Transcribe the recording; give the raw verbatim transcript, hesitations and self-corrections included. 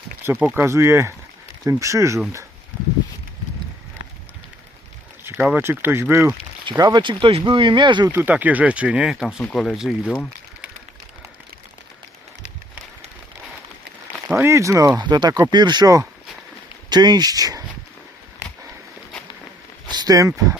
Co pokazuje ten przyrząd. Ciekawe, czy ktoś był, ciekawe, czy ktoś był i mierzył tu takie rzeczy, nie? Tam są koledzy, idą. No nic no, to taka pierwsza część, wstęp.